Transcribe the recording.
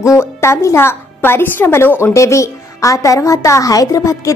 తమిళ పరిశ్రమలు ఉండేవి. ఆ తర్వాత హైదరాబాద్ కి.